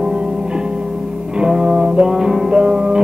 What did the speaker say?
Dun, dun, dun.